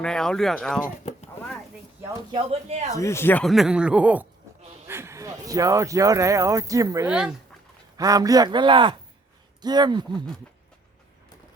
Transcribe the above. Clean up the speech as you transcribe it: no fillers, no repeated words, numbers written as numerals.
ไหนเอาเลือกเอา เอามาได้เขียวเขียวเบิดแล้ว สีเขียวหนึ่งลูก เขียวเขียวไหนเอาจิ้มเอง ห้ามเรียกเวลา จิ้ม